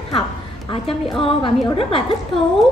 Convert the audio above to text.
Học cho Mio và Mio rất là thích thú.